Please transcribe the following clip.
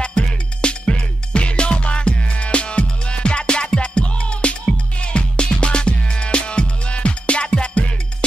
You know my got that. My got that.